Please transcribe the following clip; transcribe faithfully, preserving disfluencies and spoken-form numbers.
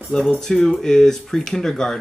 Level two is pre-kindergarten.